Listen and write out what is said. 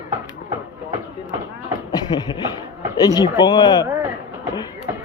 Ib ncig poob.